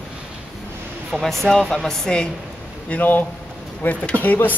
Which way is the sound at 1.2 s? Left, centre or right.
Centre.